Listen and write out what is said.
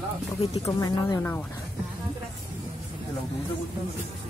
Un poquitico menos de una hora.